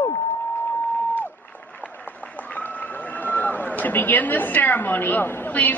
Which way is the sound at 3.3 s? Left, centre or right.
Left.